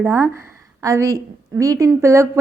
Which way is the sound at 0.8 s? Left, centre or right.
Right.